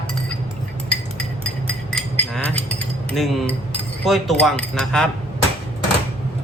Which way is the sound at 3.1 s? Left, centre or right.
Centre.